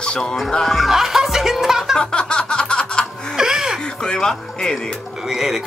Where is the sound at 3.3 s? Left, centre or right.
Centre.